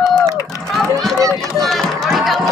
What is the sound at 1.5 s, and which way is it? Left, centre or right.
Run, centre.